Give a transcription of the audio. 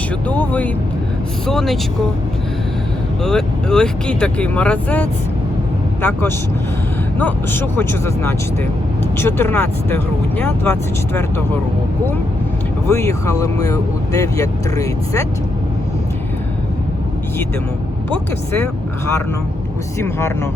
Чудовий, сонечко, легкий такий морозець. Також, ну, що хочу зазначити, 14 грудня 2024 року. Виїхали ми у 9:30. Їдемо. Поки все гарно. Усім гарного.